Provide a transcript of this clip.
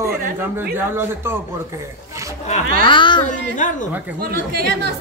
En cambio, el diablo hace todo porque... Ajá, eliminarlo. No, que Julio. Porque ella no.